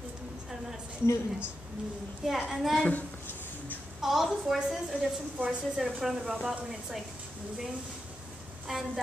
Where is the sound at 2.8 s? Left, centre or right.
Left.